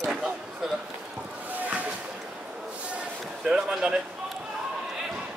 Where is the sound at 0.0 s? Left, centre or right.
Centre.